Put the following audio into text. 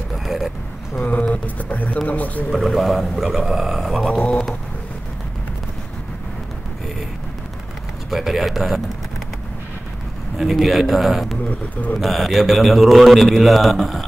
Ahead. Step ahead itu maksudnya ke depan beberapa waktu. Oh. Oke. Supaya kelihatan. Nah, ini kelihatan. Turun. Nah, dia bilang turun, dia bilang. Nah,